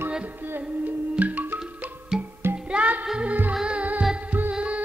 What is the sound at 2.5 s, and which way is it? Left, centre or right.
Music, right.